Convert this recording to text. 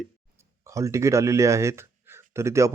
Hall ticket आलेले आहेत. तर इथे आपण.